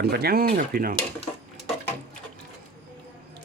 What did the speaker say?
ปานหยังครับพี่น้อง